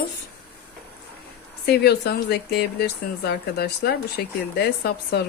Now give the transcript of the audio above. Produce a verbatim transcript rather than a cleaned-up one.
Seviyorsanız ekleyebilirsiniz arkadaşlar. Bu şekilde sapsarı.